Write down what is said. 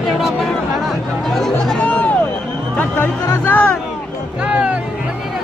Sir.